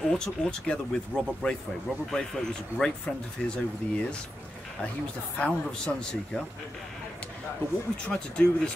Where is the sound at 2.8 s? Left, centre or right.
Centre.